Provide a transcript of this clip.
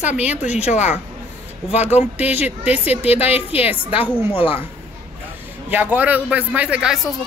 Lançamento, gente, olha lá. O vagão TCT da FS, da Rumo, olha lá. E agora, os mais legais são os